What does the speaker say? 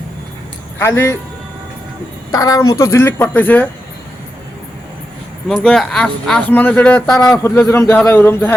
খালি তারার মতো ঝিলিক পারতেছে, মনে করে আসমানে যেটা তারা ফুটলে যেরকম দেখা যায় ওরকম দেখা।